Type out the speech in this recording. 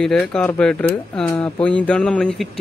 Carburettor. അപ്പോൾ ഇതാണ് നമ്മളിനി ഫിറ്റ്.